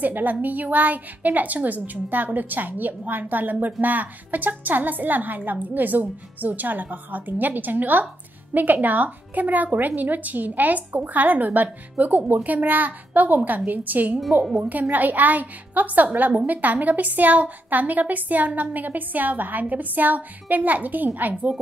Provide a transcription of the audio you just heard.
Diện đó là MIUI, đem lại cho người dùng chúng ta có được trải nghiệm hoàn toàn là mượt mà và chắc chắn là sẽ làm hài lòng những người dùng dù cho là có khó tính nhất đi chăng nữa. Bên cạnh đó, camera của Redmi Note 9S cũng khá là nổi bật với cụm 4 camera bao gồm cảm biến chính, bộ 4 camera AI, góc rộng đó là 48 megapixel, 8 megapixel, 5 megapixel và 2 megapixel, đem lại những cái hình ảnh vô cùng.